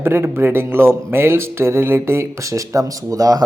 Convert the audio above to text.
Hybrid బ్రీడింగ్లో male sterility systems ఉదాహరణ.